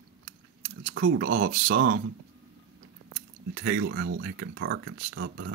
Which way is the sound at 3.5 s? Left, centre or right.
Right.